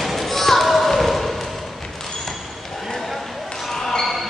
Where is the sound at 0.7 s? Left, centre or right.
Centre.